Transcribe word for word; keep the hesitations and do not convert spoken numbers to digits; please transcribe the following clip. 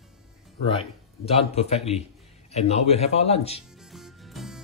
Right, done perfectly. And now we'll have our lunch.